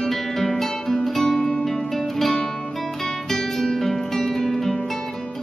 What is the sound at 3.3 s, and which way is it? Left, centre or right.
Guitar, centre.